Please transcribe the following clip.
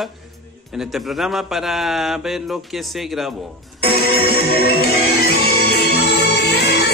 En este programa para ver lo que se grabó.